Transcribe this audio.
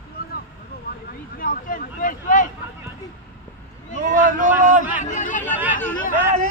बीच में option, space space. No one, no one.